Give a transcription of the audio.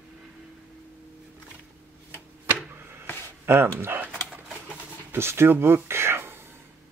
And the steelbook.